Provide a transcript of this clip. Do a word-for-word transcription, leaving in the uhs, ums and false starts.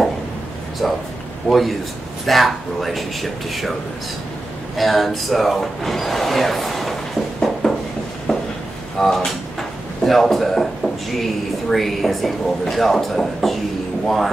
So we'll use that relationship to show this. And so if um, delta G three is equal to delta G one.